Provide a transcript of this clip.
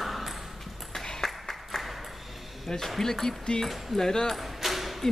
Weil es Spieler gibt, die leider